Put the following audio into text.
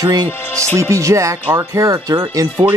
Featuring Sleepyjack, our character, in 40